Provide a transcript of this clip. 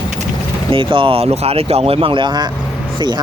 นี่ก็ลูกค้าได้จองไว้มั่งแล้วฮะ4-5